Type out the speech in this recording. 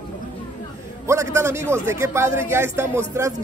Hola, ¿qué tal amigos de Qué Padre? Ya estamos transmitiendo.